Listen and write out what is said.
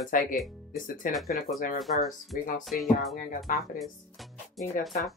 Take it. This is the Ten of Pentacles in reverse. We gonna see, y'all. We ain't got time for this. We ain't got time.